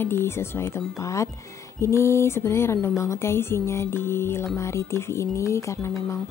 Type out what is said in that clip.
Di sesuai tempat. Ini sebenarnya random banget ya isinya di lemari TV ini, karena memang